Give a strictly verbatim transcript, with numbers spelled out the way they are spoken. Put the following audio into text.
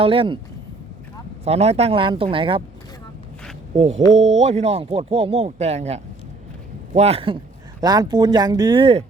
เล่น สาวน้อยตั้งลานตรงไหนครับ โอ้โห พี่น้องโพดพวกม่วงแตงเนี่ย กว้าง ลานปูนอย่างดี